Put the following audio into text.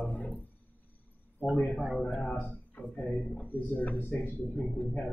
Only if I were to ask, okay, is there a distinction between